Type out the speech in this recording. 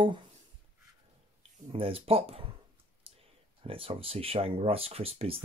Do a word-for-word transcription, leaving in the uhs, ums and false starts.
And there's Pop. And it's obviously showing Rice Krispies.